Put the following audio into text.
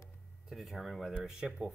to determine whether a ship will